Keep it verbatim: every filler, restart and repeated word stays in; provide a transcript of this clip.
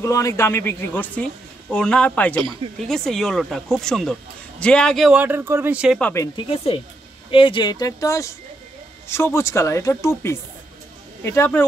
এগুলো অনেক দামে বিক্রি করছি। ওড়না আর পায়জামা, ঠিক আছে? ইয়েলোটা খুব সুন্দর, যে আগে অর্ডার করবেন সেই পাবেন, ঠিক আছে? এই যে এটা একটা সবুজ কালার, এটা টু পিস, এটা আপনার।